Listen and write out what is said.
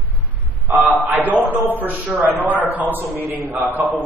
I don't know for sure. I know at our council meeting a couple